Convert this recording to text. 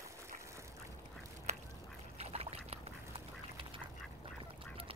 (no speech)